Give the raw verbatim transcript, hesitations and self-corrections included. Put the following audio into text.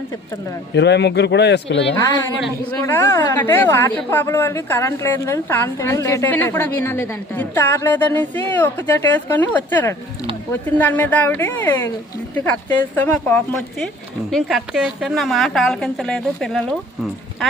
చెప్తున్నారు. ఇరవై ముగ్గురు కూడా వేసుకోలేదా? కూడా అంటే వాటర్ ప్రాబ్లం వల్ల కరెంట్ లేదని స్నానం చేయడం లేట్ అయిపోయింది. కూడా వినలేదంట. జుట్టు ఆరలేదనేసి ఒక జట్టు వేసుకొని వచ్చారట. వచ్చిన దాని మీద ఆవిడ జుట్టు కట్ చేస్తాం, మా కోపం వచ్చి నేను కట్ చేస్తాను, నా మాట ఆలకించలేదు పిల్లలు.